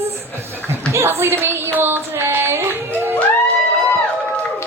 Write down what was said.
Lovely to meet you all today.